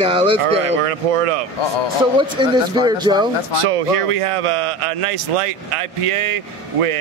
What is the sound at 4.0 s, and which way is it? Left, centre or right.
A man's voice, right.